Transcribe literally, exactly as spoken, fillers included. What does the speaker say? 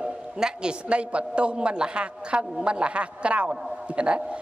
អ្នកគេស្ដីបន្ទោសមិនលះខឹង មិនលះក្រោធណា។